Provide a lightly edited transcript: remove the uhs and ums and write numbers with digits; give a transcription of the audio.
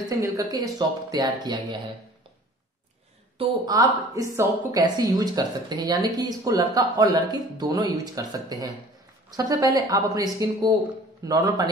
से मिलकर के ये सोप तैयार किया गया है। तो आप इस सोप को कैसे यूज कर सकते हैं, यानी कि इसको लड़का और लड़की दोनों यूज कर सकते हैं। सबसे पहले आप अपने स्किन को नॉर्मल पानी।